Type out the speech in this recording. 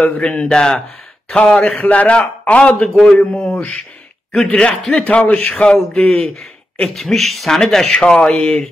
Dövründə tarixlərə ad qoymuş qüdrətli Talış xalqı etmiş səni də şair.